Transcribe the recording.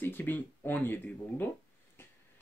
2017 buldu.